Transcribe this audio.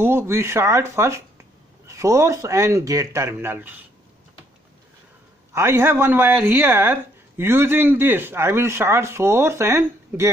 We short first source and gate terminals. I have one wire here. Using this, I will short source and gate.